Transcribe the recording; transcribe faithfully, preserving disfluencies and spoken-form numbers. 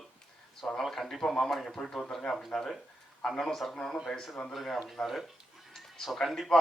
So அதனால் கண்டிப்பாக மாமா நீங்கள் போயிட்டு வந்துருங்க அப்படின்னாரு. அண்ணனும் சர்க்குணனும் தயவுசெய்து வந்துருங்க அப்படின்னாரு. ஸோ கண்டிப்பாக.